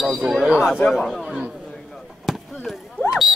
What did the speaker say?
Ancora, ah, sì, va.